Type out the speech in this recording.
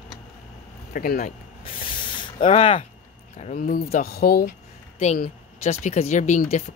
Freaking like, gotta move the whole thing just because you're being difficult.